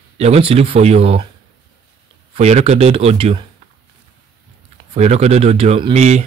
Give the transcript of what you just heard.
You're going to look for your recorded audio. For your recorded audio, me,